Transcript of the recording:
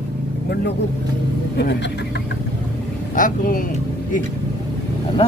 Manok ko. Akong, ala.